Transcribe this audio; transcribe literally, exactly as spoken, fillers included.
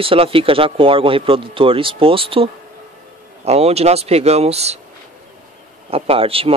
Isso ela fica já com o órgão reprodutor exposto, aonde nós pegamos a parte.